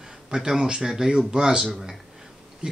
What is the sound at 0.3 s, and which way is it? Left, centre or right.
Speech, centre.